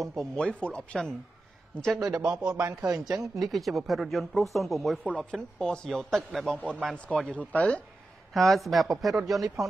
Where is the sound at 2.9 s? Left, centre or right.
Right.